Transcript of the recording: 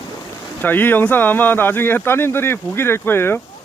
자, 이 영상 아마 나중에 따님들이 보게 될 거예요.